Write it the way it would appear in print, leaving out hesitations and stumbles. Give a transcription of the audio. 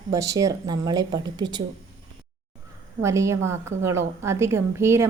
ബഷീർ നമ്മളെ പഠിപ്പിച്ചു. വലിയ വാക്കുകളോ അതിഗംഭീരമായ.